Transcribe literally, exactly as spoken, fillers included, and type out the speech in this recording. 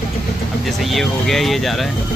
अब जैसे ये हो गया, ये जा रहा है।